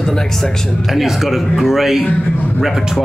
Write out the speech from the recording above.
The next section. And he's got a great repertoire.